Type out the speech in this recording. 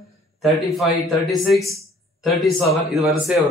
35, 36, 37 இது வரிசையா.